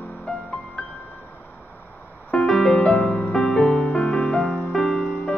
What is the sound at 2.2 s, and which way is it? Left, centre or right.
Piano, centre.